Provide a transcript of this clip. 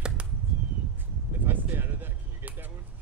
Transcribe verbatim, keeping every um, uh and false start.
If I stay out of that, can you get that one?